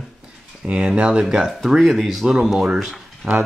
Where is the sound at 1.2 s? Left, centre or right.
Centre.